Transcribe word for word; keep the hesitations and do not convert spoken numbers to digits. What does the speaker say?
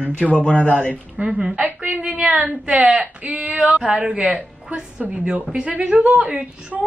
Tipo Babbo Natale. Mm-hmm. E quindi niente, io spero che questo video vi sia piaciuto e ciao.